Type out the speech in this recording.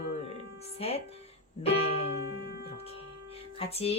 둘, 셋, 맨 이렇게 같이.